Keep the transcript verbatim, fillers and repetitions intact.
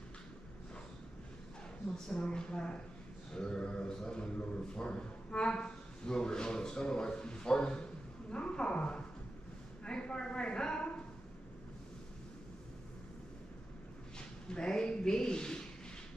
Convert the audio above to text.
I'm gonna sit on your lap. Uh, sound like you over there farting. Huh? You over there on the stomach like you farting? No. I ain't farting right now. Baby.